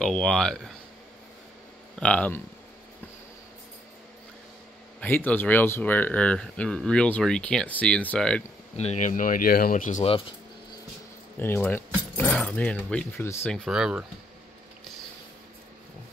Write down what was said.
A lot. I hate those reels where you can't see inside and then you have no idea how much is left. Anyway, oh man, I'm waiting for this thing forever.